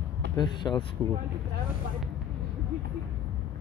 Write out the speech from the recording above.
That's Shell School.